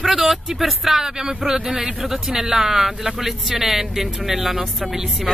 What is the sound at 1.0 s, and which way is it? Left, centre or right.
Speech, right.